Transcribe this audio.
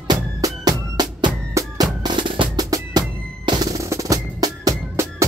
(no speech)